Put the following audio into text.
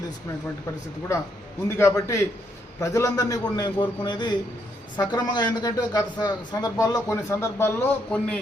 తీసుకునేటువంటి పరిస్థితి కూడా ఉంది. కాబట్టి ప్రజలందరినీ కూడా నేను కోరుకునేది సక్రమంగా, ఎందుకంటే గత సందర్భాల్లో కొన్ని సందర్భాల్లో కొన్ని.